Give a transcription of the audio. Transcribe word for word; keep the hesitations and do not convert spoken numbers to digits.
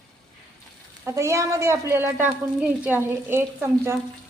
आता यामध्ये आपल्याला टाकून घ्यायचे आहे एक चमचा.